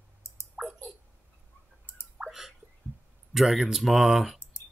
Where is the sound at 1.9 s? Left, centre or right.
Left.